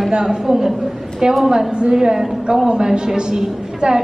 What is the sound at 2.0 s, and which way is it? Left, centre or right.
A woman's voice, centre.